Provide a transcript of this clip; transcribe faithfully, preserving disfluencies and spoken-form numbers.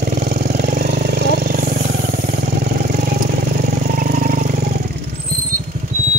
Oops.